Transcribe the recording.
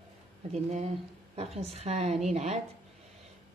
غادي باقيين سخانين عاد.